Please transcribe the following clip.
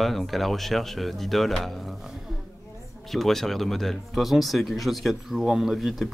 Donc à la recherche d'idoles qui pourraient servir de modèle. De toute façon, c'est quelque chose qui a toujours, à mon avis, été